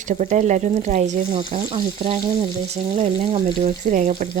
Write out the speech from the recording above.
ഇഷ്ടപ്പെട്ട എല്ലാവരും ഒന്ന് ട്രൈ ചെയ്ത് നോക്കണം. അഭിപ്രായങ്ങളും നിർദ്ദേശങ്ങളും എല്ലാം കമൻറ്റ് ബോക്സിൽ രേഖപ്പെടുത്താൻ.